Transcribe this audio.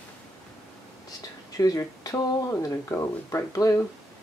Just choose your tool. I'm going to go with bright blue.